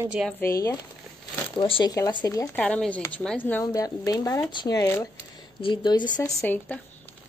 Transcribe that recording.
De aveia. Eu achei que ela seria cara, minha gente, mas não, bem baratinha ela, de R$ 2,60.